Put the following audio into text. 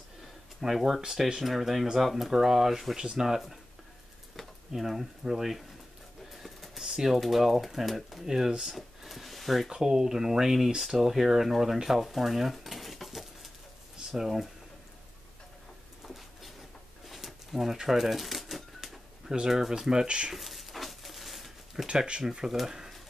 My workstation and everything is out in the garage, which is not, you know, really sealed well, and it is very cold and rainy still here in Northern California. So I want to try to preserve as much protection for the